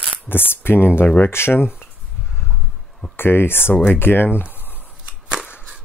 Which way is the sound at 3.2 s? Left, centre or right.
Left.